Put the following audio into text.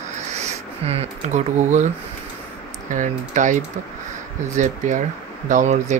Go to Google and type Zapier, download.